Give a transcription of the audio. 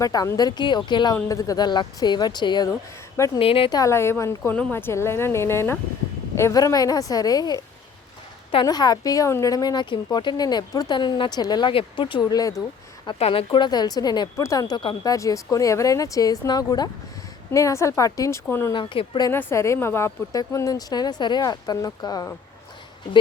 But అందరికీ ఒకేలా ఉండదు కదా, లక్ ఫేవర్ చేయదు. బట్ నేనైతే అలా ఏమనుకోను. మా చెల్లైనా నేనైనా ఎవరమైనా సరే తను హ్యాపీగా ఉండడమే నాకు ఇంపార్టెంట్. నేను ఎప్పుడు తనని నా చెల్లెలాగా ఎప్పుడు చూడలేదు, తనకు కూడా తెలుసు. నేను ఎప్పుడు తనతో కంపేర్ చేసుకోను. ఎవరైనా చేసినా కూడా నేను అసలు పట్టించుకోను. నాకు ఎప్పుడైనా సరే మా బాబు పుట్టక ముందు నుంచైనా సరే తను ఒక.